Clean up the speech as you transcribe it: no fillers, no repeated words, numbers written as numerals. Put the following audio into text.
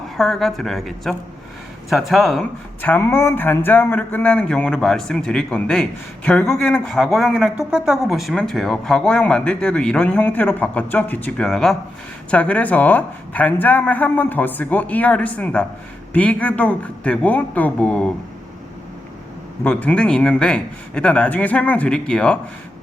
her가 들어야겠죠. 자, 다음 단모음 단자음으로 끝나는 경우를 말씀드릴 건데 결국에는 과거형이랑 똑같다고 보시면 돼요. 과거형 만들 때도 이런 형태로 바꿨죠. 규칙 변화가. 자, 그래서 단자음을 한 번 더 쓰고 er을 쓴다. big도 되고 또 뭐 등등이 있는데 일단 나중에 설명드릴게요.